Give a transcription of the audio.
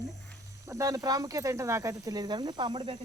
మరి దాని ప్రాముఖ్యత ఏంటో నాకైతే తెలియదు కానీ పాముడి బేక.